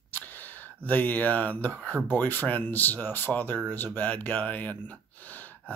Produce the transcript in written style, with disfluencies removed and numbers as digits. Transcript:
Her boyfriend's father is a bad guy, and